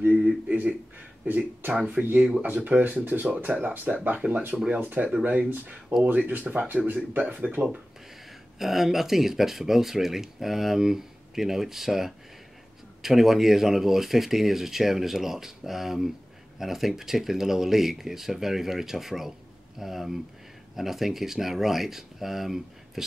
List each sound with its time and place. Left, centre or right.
0.0 s a sound: right
1.2 s speech: right
8.5 s speech: centre